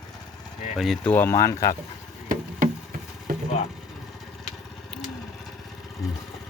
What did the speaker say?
พ่อใหญ่ตัวหมานคัก ว่า